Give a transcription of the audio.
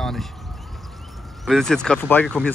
Gar nicht. Wir sind jetzt gerade vorbeigekommen. Hier.